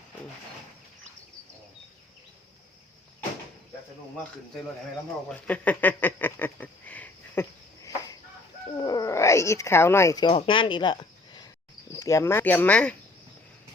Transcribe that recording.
จะสนุกมากขึ้นใจรถไหนแม่ลำเผาไป โอ้ยอิดขาวหน่อยสิออกงานอีกแล้ว เตรียมมาเตรียมมา